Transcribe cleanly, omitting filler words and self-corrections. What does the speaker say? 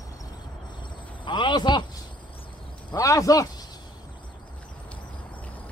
아싸! 아싸!